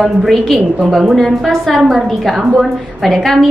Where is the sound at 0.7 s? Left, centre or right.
Centre.